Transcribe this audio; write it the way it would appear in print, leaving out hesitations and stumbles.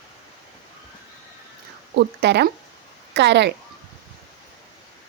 ഉത്തരം കരൾ.